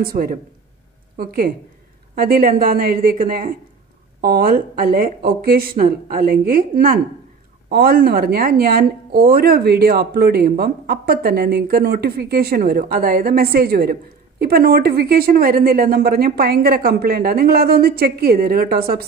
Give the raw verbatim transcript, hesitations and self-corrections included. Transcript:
വരും. ഓക്കെ, അതിലെന്താണ് എഴുതിയേക്കുന്നത്? ഓൾ അല്ലെ ഒക്കേഷണൽ അല്ലെങ്കിൽ നൺ. ഓൾ എന്ന് പറഞ്ഞാൽ ഞാൻ ഓരോ വീഡിയോ അപ്ലോഡ് ചെയ്യുമ്പം അപ്പം തന്നെ നിങ്ങൾക്ക് നോട്ടിഫിക്കേഷൻ വരും, അതായത് മെസ്സേജ് വരും. ഇപ്പം നോട്ടിഫിക്കേഷൻ വരുന്നില്ലെന്നും പറഞ്ഞ് ഭയങ്കര കംപ്ലൈൻറ്റാണ്. നിങ്ങളതൊന്ന് ചെക്ക് ചെയ്ത് തരും കേട്ടോ. സബ്സ്.